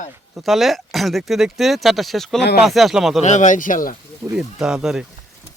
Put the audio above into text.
তো তাহলে দেখতে দেখতে চারটা শেষ করলাম, পাঁচে আসলাম আতর ভাই। হ্যাঁ ভাই, ইনশাল্লাহ। ওরে দাদা রে।